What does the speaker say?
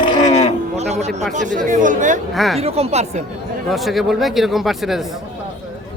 মোটামুটি পার্সেন্টেজ বলবে। হ্যাঁ। কিরকম পার্সেন্ট। দর্শকে বলবে কীরকম পার্সেন্টেজ।